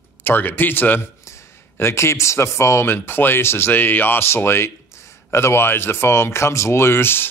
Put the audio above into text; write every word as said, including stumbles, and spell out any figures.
Target Pizza, and it keeps the foam in place as they oscillate. Otherwise, the foam comes loose.